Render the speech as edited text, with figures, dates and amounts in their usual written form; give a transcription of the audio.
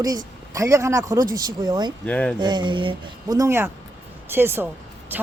우리 달력 하나 걸어주시고요. 예, 네. 예. 무농약 채소.